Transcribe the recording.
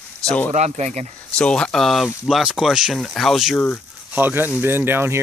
That's what I'm thinking. So, last question. How's your hog hunting been down here?